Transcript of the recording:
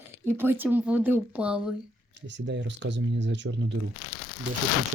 І потім вони впали. Сідай і розказуй мені за чорну диру. Бо я тут нічого.